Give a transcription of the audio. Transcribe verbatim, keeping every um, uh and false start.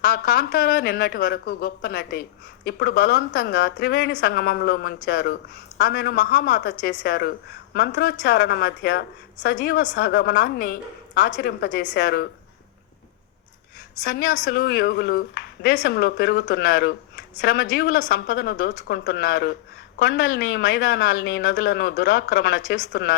ఆ కాంతారా నిన్నటి వరకు గొప్ప నటి. ఇప్పుడు బలవంతంగా త్రివేణి సంగమంలో ముంచారు. ఆమెను మహామాత చేశారు. మంత్రోచ్చారణ మధ్య సజీవ సహగమనాన్ని ఆచరింపజేశారు. సన్యాసులు, యోగులు దేశంలో పెరుగుతున్నారు. శ్రమజీవుల సంపదను దోచుకుంటున్నారు. కొండల్ని, మైదానాల్ని, నదులను దురాక్రమణ చేస్తున్నారు.